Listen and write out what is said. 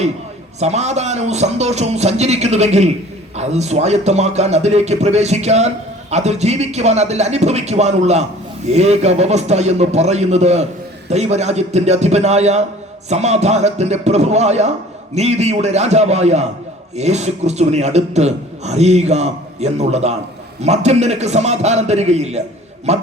സമാധാനവും സന്തോഷവും സഞ്ചരിക്കുന്നുവെങ്കിൽ അത് സ്വായത്തമാക്കാൻ, അതിലേക്ക് പ്രവേശിക്കാൻ, അതിൽ ജീവിക്കുവാൻ, അതിൽ അനുഭവിക്കുവാനുള്ള ഏക വ്യവസ്ഥ എന്ന് പറയുന്നത് ദൈവരാജ്യത്തിന്റെ അധിപനായ, സമാധാനത്തിന്റെ പ്രഭുവായ, നീതിയുടെ രാജാവായ യേശു ക്രിസ്തുവിനെ അടുത്ത് അറിയുക എന്നുള്ളതാണ്. മദ്യം നിനക്ക് സമാധാനം തരികയില്ല.